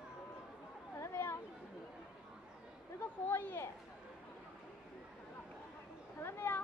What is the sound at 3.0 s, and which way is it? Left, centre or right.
Speech, left.